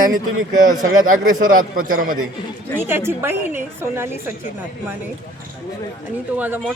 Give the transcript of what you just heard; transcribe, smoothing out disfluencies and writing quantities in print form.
आणि तुम्ही सगळ्यात अग्रेसर आहात प्रचारामध्ये. मी त्याची बहीण आहे, सोनाली सचिन आत्माने, आणि तो माझा मोठा.